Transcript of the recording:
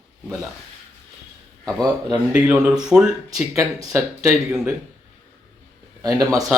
വില. അപ്പോൾ 2 കിലോന്റെ ഒരു ഫുൾ ചിക്കൻ സെറ്റായിരിക്കുന്നുണ്ട്. അതിന്റെ മസാല.